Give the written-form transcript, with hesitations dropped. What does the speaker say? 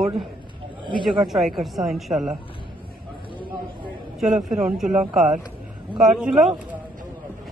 ہور وی جگہ ٹرائی کرساں انشاءاللہ۔ چلو پھر ہن جلاں گھر، گھر جلاں۔